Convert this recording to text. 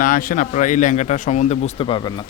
আসেন আপনারা এই লেহেঙ্গাটা সম্বন্ধে বুঝতে পারবেন না।